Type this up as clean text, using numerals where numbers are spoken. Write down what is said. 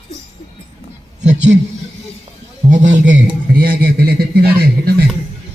Sachin no ಬಾಲ್ಗೆ ಸರಿಯಾಗಿ ಬೆಲೆ ತೆತ್ತಿದ್ದಾರೆ. ಇನ್ನೊಮ್ಮೆ.